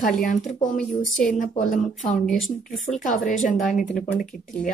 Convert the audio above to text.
കല്യാണത്തിന് പോകുമ്പോൾ യൂസ് ചെയ്യുന്ന പോലെ നമുക്ക് foundation full coverage എന്തായാലും ഇതിനെ കൊണ്ട് കിട്ടില്ല.